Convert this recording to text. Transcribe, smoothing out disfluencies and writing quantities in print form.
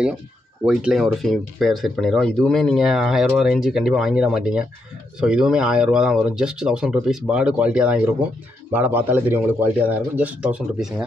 ஒயிட்லேயும் ஒரு பேர் செட் பண்ணிடுறோம். இதுவுமே நீங்கள் 1000 ரூபா ரேஞ்சு கண்டிப்பாக வாங்கிட மாட்டீங்க. ஸோ இதுவுமே 1000 ரூபா தான் வரும். Just 1000 rupees. Bird குவாலிட்டியாக தான் இருக்கும். பேர்டை பார்த்தாலே தெரியும் உங்களுக்கு குவாலிட்டியாக தான் இருக்கும். ஜஸ்ட் 1000 ருபீஸுங்க.